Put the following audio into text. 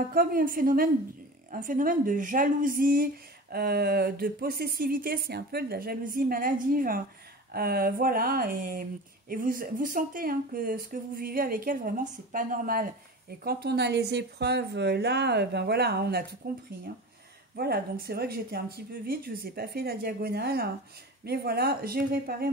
Comme un phénomène de jalousie, de possessivité, c'est un peu de la jalousie maladive. Voilà, et vous sentez, hein, que ce que vous vivez avec elle, vraiment, c'est pas normal. Et quand on a les épreuves là, ben voilà, on a tout compris. Hein. Voilà, donc c'est vrai que j'étais un petit peu vite, je vous ai pas fait la diagonale, mais voilà, j'ai réparé.